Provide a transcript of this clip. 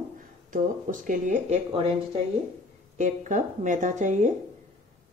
तो उसके लिए एक ऑरेंज चाहिए, 1 कप मैदा चाहिए।